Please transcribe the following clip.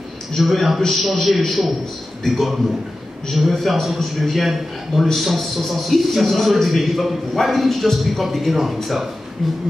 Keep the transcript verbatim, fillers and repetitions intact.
Je veux un peu changer les choses. The God mode. Je veux faire en sorte que tu deviennes dans le sens, sens, sens, If he wanted to divin. Deliver people, why didn't he just pick up the Aaron himself?